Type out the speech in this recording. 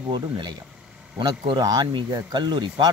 போடும் நிலையம். உனக்கு ஒரு ஆன்மீக கல்லூரி.